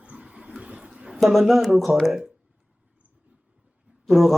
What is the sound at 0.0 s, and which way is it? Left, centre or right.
Vehicle, right.